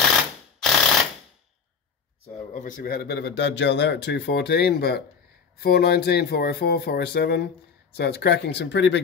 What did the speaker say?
So obviously we had a bit of a dud gel there at 214, but 419, 404, 407. So it's cracking some pretty big